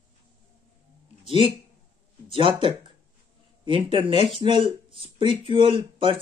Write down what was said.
Jeek Jatak, International Spiritual.